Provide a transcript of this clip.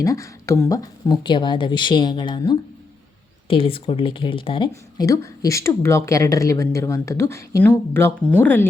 ತುಂಬ ಮುಖ್ಯವಾದ ವಿಷಯಗಳನ್ನು ತಿಳಿಸ್ಕೊಡ್ಲಿಕ್ಕೆ ಹೇಳ್ತಾರೆ. ಇದು ಇಷ್ಟು ಬ್ಲಾಕ್ 2ರಲ್ಲಿ ಬಂದಿರುವಂಥದ್ದು. ಇನ್ನು ಬ್ಲಾಕ್ 3ರಲ್ಲಿ.